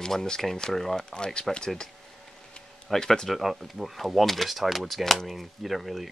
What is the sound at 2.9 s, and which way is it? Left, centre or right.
Speech, centre.